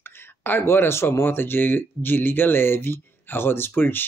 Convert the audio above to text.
Agora a sua moto é de liga leve, a roda esportiva.